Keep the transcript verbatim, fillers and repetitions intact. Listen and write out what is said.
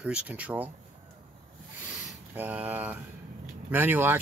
Cruise control. Uh, manual